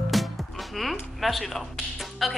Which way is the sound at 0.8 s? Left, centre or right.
Centre.